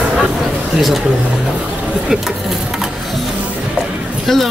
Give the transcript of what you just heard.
I guess I'll put a little. Hello.